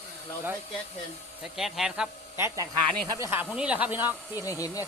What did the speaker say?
เราใช้แก๊สแทน ใช้แก๊สแทนครับแก๊สจากฐานนี่ครับที่ฐานพวกนี้แหละครับพี่น้องที่เห็นเนี่ย